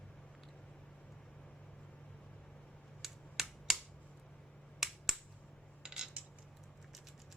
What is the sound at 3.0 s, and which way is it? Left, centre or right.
Finger snapping, centre.